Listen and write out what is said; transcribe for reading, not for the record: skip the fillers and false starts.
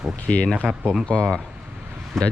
โอเคนะครับผมก็ เดี๋ยว